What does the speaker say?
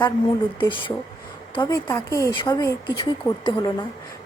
তার মূল উদ্দেশ্য। তবে তাকে এসবের কিছুই করতে হলো না।